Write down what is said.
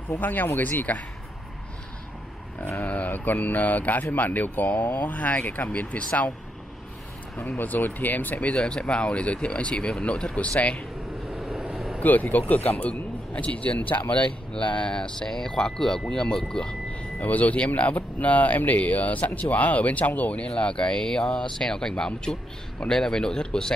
Không khác nhau một cái gì cả. Còn cả phiên bản đều có hai cái cảm biến phía sau. Vừa rồi thì bây giờ em sẽ vào để giới thiệu anh chị về phần nội thất của xe. Cửa thì có cửa cảm ứng, anh chị chỉ cần chạm vào đây là sẽ khóa cửa cũng như là mở cửa. Vừa rồi thì em đã em để sẵn chìa khóa ở bên trong rồi nên là cái xe nó cảnh báo một chút. Còn đây là về nội thất của xe.